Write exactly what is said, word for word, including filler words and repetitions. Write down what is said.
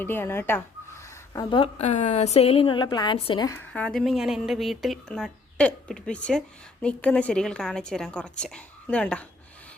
Idea ആണ് കേട്ടോ. അപ്പം സെയിലിനുള്ള പ്ലാന്റ്സിന് ആദ്യമേ ഞാൻ എന്റെ വീട്ടിൽ നട്ട് പിടിപ്പിച്ച് നിൽക്കുന്ന ചെടികൾ കാണിച്ചു തരാം കുറച്ച്. ഇത് കണ്ടോ?